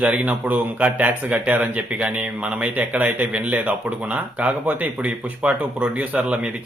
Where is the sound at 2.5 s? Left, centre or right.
Right.